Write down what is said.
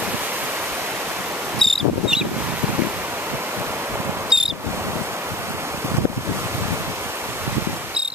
(no speech)